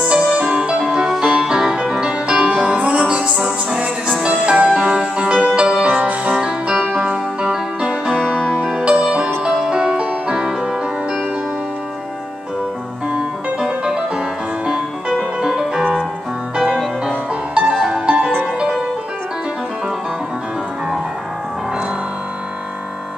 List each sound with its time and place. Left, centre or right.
0.1 s music: right
0.8 s music: centre
5.9 s music: right
6.4 s music: centre
6.9 s music: right
8.1 s music: centre
13.1 s music: centre
17.6 s music: centre
17.9 s music: right